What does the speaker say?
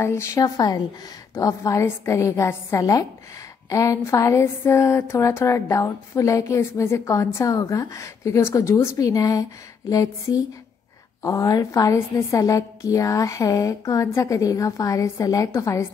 Shuffle. तो अब फारिस करेगा सेलेक्ट एंड फारिस थोड़ा थोड़ा डाउटफुल है कि इसमें से कौन सा होगा क्योंकि उसको जूस पीना है। Let's see. और फारिस ने सेलेक्ट किया है, कौन सा करेगा फारिस सेलेक्ट? तो फारिस।